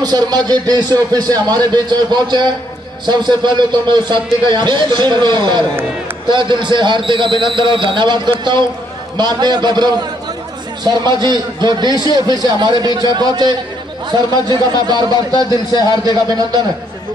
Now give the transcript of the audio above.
Sharma ji DC office से हमारे बीच में पहुंचे हैं। सबसे पहले तो मैं उस साथी का यहाँ तहे दिल से हार्दिक अभिनंदन और धन्यवाद करता हूँ। माननीय बबरू शर्मा जी जो डीसी ऑफिस से हमारे बीच में पहुंचे, शर्मा जी का मैं बार बार तहे दिल से हार्दिक अभिनंदन।